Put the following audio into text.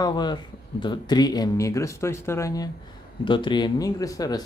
3M Migros в той стороне. До 3M Мигроса.